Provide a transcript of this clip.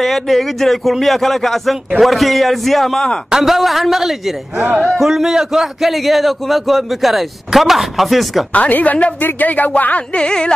Ee dheegi jiray Kulmiya kala kacsan warkii iyaalsiyaha ma aha. Amba waxaan maqli jiray Kulmiya koox keligeeda kuma koobmi karayso. Ka bax xafiiska. Aniga naftirkayga waxaan dhihi.